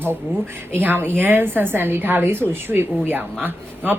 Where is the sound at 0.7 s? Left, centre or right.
Right.